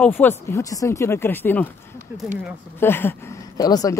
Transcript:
Au fost. Eu ce se închină creștinul? Ăla se.